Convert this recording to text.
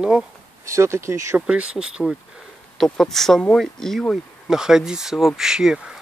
Но все-таки еще присутствует, то под самой ивой находиться вообще.